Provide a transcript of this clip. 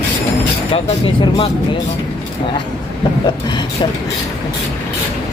Shoutout kay Sir Mac. Ayan, oh.